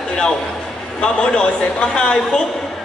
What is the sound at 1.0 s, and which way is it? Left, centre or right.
A man's voice, left.